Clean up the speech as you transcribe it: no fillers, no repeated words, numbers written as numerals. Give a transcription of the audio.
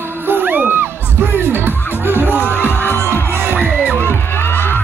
4, 3, 2, 1.